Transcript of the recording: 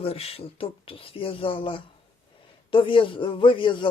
Завершила, тобто зв'язала, вив'язала.